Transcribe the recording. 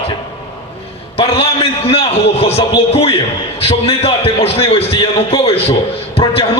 Парламент наглухо заблокуємо, щоб не дати можливості Януковичу протягнути.